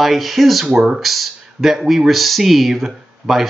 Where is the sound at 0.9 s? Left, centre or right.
Centre.